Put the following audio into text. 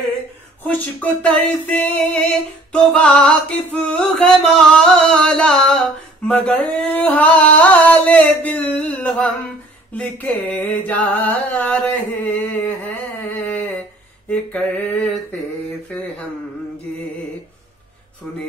खुश्क तर से तो वाकिफ है मौला, मगर हाल दिल हम लिखे जा रहे हैं। एक करते से हम ये सुने।